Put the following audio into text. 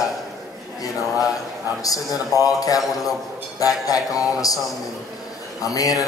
You know, I'm sitting in a ball cap with a little backpack on or something, and I'm in and